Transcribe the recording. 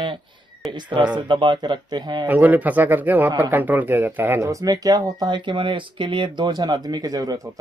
इस तरह से दबा के रखते हैं, अंगुली फंसा करके वहाँ पर कंट्रोल किया जाता है ना। तो उसमें क्या होता है कि माने इसके लिए दो जन आदमी की जरूरत होता।